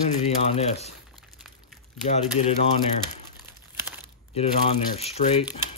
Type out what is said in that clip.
On this, you got to get it on there. Get it on there straight.